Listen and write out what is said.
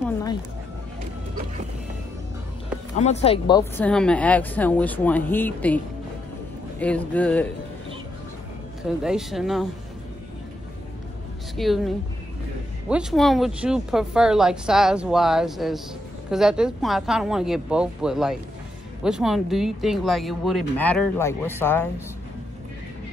One nice. I'm gonna take both to him and ask him which one he think is good. Cause they should know. Excuse me. Which one would you prefer, like size wise? As cause at this point I kind of want to get both, but like, which one do you think like it would it matter? Like what size?